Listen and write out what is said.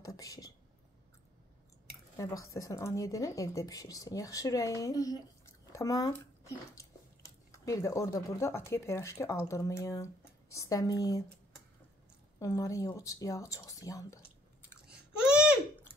Da pişir. Nə vaxt istəsən anaya denən evdə pişirsin. Yaxşı ürəyim? Tamam. Bir də orada burada ataya piraşki aldırmayın. İstəməyin. Onların yağı çox ziyandır.